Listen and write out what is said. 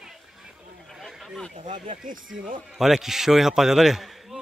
Eita, vai abrir aqui em cima, ó. Olha que show, hein, rapaziada, olha.